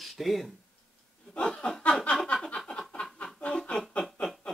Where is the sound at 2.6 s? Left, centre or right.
Centre.